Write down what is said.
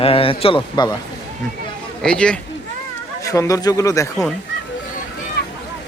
চলো বাবা। এই যে সৌন্দর্যগুলো দেখুন।